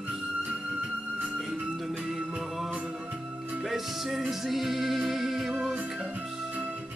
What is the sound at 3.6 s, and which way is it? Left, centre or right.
Music, centre.